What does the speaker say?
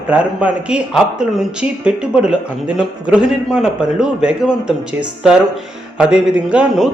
ప్రారంభానికి ఆప్తుల నుంచి పెట్టుబడులు అందిన గృహ నిర్మాణ పనులు వేగవంతం చేస్తారు. అదేవిధంగా.